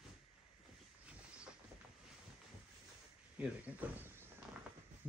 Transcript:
ये देखें।